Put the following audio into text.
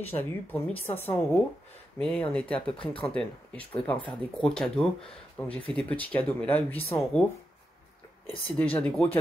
J'en avais eu pour 1500 €, mais on était à peu près une trentaine. Et je pouvais pas en faire des gros cadeaux, donc j'ai fait des petits cadeaux. Mais là, 800 €, c'est déjà des gros cadeaux.